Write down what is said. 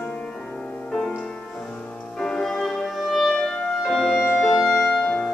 (no speech)